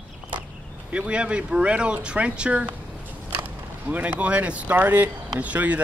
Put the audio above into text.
Here we have a Barretto trencher. We're gonna go ahead and start it and show you the